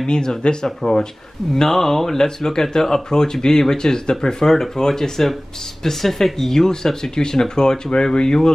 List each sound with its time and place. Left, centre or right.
0.0 s speech: centre